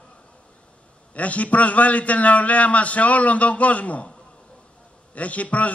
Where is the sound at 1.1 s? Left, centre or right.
Left.